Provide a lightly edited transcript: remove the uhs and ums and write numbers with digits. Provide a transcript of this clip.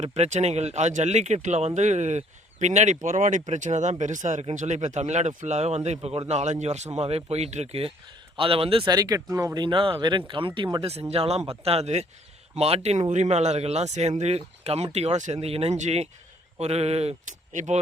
பிரச்சனைகள், அது ஜல்லிக்கட்டில் வந்து பின்னாடி புறவாடி பிரச்சனை தான் பெருசாக இருக்குன்னு சொல்லி இப்போ தமிழ்நாடு ஃபுல்லாகவே வந்து இப்போ கூட 4-5 வருஷமாகவே போயிட்டுருக்கு. அதை வந்து சரி கட்டணும் அப்படின்னா வெறும் கமிட்டி மட்டும் செஞ்சாலாம் பத்தாது. மாட்டின் உரிமையாளர்கள்லாம் சேர்ந்து கமிட்டியோடு சேர்ந்து இணைஞ்சு ஒரு இப்போ.